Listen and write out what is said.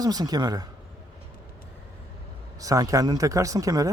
Mısın kemeri? Sen kendin takarsın kemeri.